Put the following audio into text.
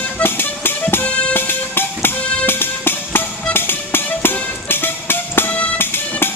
(no speech)